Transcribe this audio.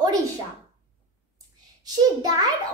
Odisha. She died.